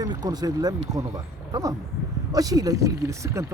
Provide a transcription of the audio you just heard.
Polemik konusu edilen bir konu var. Tamam mı? Aşıyla ilgili sıkıntı.